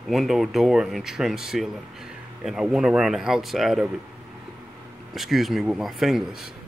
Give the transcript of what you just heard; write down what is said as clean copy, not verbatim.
Window door and trim sealer. And I went around the outside of it, excuse me, with my fingers.